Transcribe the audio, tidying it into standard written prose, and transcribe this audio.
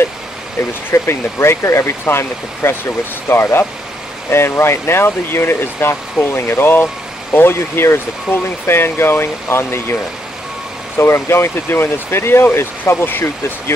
It was tripping the breaker every time the compressor would start up. And right now the unit is not cooling at all. All you hear is the cooling fan going on the unit. So what I'm going to do in this video is troubleshoot this unit.